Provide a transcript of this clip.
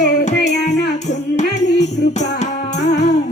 దయ నాకున్న నీ కృప.